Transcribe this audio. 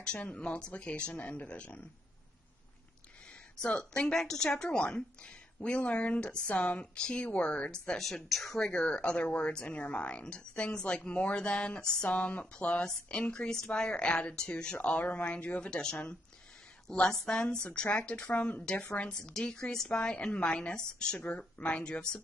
Multiplication, and division. So think back to chapter 1. We learned some key words that should trigger other words in your mind. Things like more than, sum, plus, increased by, or added to should all remind you of addition. Less than, subtracted from, difference, decreased by, and minus should remind you of subtraction.